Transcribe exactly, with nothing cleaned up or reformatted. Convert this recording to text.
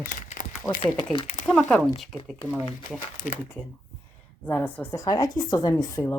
Оцей такий, це макарончики такі маленькі, туди кину. Зараз висихаю, а тісто замісила.